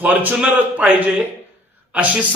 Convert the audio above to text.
फॉर्च्युनरच पाहिजे अशी.